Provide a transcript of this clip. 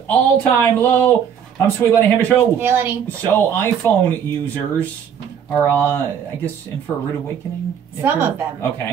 All-time low. I'm Sweet Lenny Hammer Show. Hey, Lenny. So iPhone users are, I guess, in for a rude awakening? Some of them. Okay.